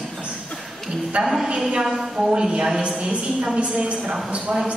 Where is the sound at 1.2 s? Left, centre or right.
Centre.